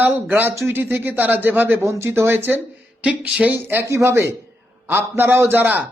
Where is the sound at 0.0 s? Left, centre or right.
Right.